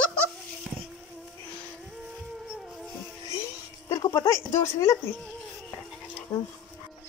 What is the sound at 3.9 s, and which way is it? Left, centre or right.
Speech, left.